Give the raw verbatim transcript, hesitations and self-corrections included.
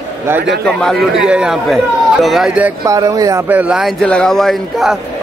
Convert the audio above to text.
Guys देखो माल लूट गया यहाँ पे। तो गाइस देख पा रहे होंगे यहाँ पे लाइन से लगा हुआ है इनका।